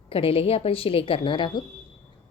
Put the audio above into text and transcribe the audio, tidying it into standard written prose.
कडेलाही आपण शिलाई करणार आहोत.